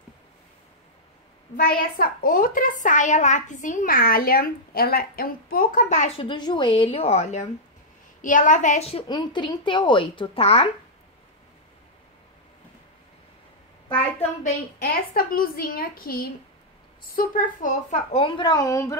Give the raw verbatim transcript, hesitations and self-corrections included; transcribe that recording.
Vai essa outra saia lápis em malha, ela é um pouco abaixo do joelho, olha. E ela veste um trinta e oito, tá? Vai também esta blusinha aqui, super fofa, ombro a ombro.